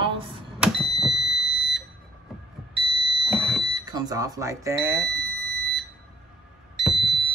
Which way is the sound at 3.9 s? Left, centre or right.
Centre.